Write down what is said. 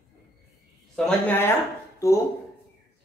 समझ में आया? तो।